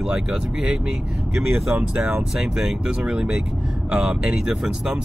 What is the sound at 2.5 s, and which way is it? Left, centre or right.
Speech, centre.